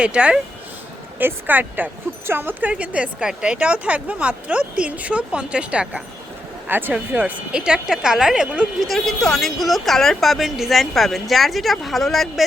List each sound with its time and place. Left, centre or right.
0.0 s speech: centre
1.2 s speech: right
6.7 s speech: right; by 8.4 s centre
8.8 s speech: centre